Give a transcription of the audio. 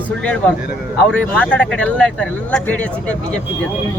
ಸುಳ್ಳು ಹೇಳ್ಬಾರ್ದು. ಅವ್ರು ಮಾತಾಡೋ ಕಡೆ ಎಲ್ಲ ಹೇಳ್ತಾರೆ, ಎಲ್ಲ JDS ಇದೆ, BJP ಇದೆ.